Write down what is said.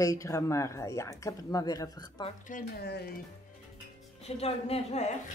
Maar ja, ik heb het maar weer even gepakt en ze duikt net weg.